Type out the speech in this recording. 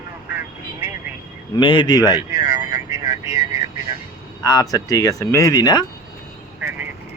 মেহেদি ভাই। আচ্ছা ঠিক আছে, মেহেদি না?